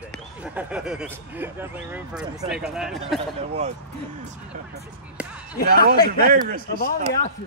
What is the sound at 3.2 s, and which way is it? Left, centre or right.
Speech, right.